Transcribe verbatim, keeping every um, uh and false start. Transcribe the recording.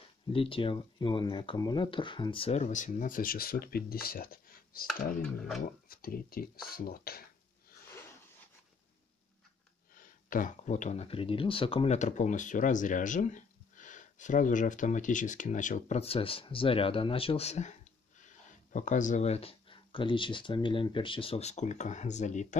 Литий-ионный аккумулятор эн цэ эр восемнадцать шестьсот пятьдесят. Ставим его в третий слот. Так, вот он определился. Аккумулятор полностью разряжен. Сразу же автоматически начал процесс заряда, начался. Показывает количество миллиампер часов, сколько залито.